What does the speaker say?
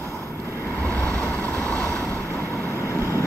(no speech)